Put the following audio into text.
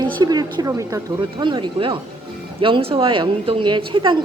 11km 도로 터널이고요. 영서와 영동의 최단.